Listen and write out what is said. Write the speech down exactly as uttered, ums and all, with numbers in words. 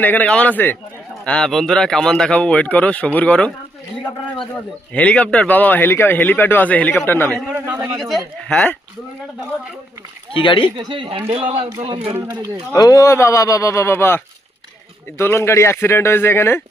এখানে কামান আছে। হ্যাঁ বন্ধুরা, কামান দেখাবো, ওয়েট করো, সবুর করো। হেলিকপ্টার বাবা, হেলিকপ্টার হেলিপ্যাডও আছে হেলিকপ্টার নামে। হ্যাঁ, কি গাড়ি? ও বাবা বাবা বাবা বাবা, দোলন গাড়ি অ্যাক্সিডেন্ট হয়েছে এখানে।